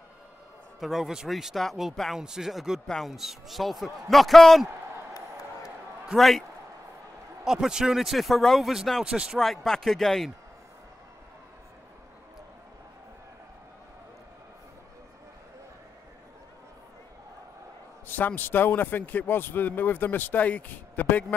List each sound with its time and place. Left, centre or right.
0.7 s speech: centre
6.1 s speech: centre
7.4 s speech: centre
9.0 s speech: centre
9.4 s speech: centre
18.0 s a man's voice: left